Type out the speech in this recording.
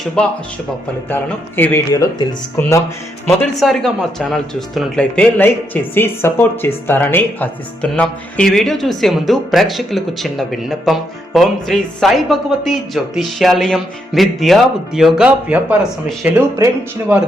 శుభ అశుభ ఫలితాలను ఈ వీడియోలో తెలుసుకుందాం. మొదటిసారిగా మా ఛానల్ చూస్తున్నట్లయితే లైక్ చేసి సపోర్ట్ చేస్తారని ఆశిస్తున్నాం. ఈ వీడియో చూసే ముందు ప్రేక్షకులకు చిన్న విన్నపం. ఓం శ్రీ సాయి భగవతి జ్యోతిష్యాలయం. విద్య, ఉద్యోగ, వ్యాపార సమస్యలు, ప్రేమించిన వారు.